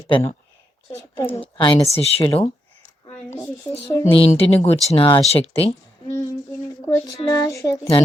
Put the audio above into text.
చెప్పెను. ఆయన శిష్యులు, నీ ఇంటిని గూర్చిన ఆసక్తి కూర్చున్న.